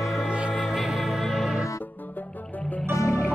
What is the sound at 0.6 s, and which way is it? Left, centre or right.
Music, centre.